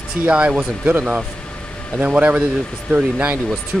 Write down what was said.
Ti wasn't good enough, and then whatever they did with the 3090 was too